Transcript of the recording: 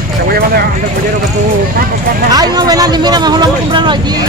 Te voy a llevar al pollero que tú. Ay, no, Bernardo, mira, mejor vamos a comprarlo allí.